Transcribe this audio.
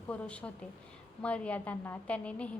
पुरुष होते. मर्यादांना त्यांनी नेहमी.